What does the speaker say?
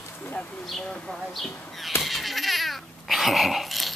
Lovely little boy.